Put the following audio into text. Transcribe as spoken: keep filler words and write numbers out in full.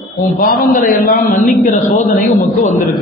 உன் பாவங்களை எல்லாம் மன்னிக்கிற சோதனை உமக்கு வந்திருக்கு.